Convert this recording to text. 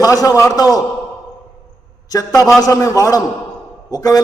భాష వాడతావో చెత్త భాష మేము వాడం. ఒకవేళ.